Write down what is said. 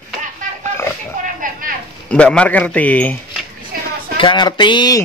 Mbak Mar ngerti. Gak ngerti.